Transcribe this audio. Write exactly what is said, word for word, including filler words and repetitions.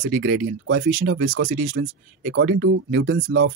Gradient. Coefficient of viscosity, students, according to Newton's law of